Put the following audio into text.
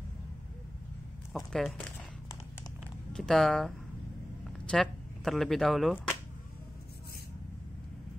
Oke, kita cek terlebih dahulu.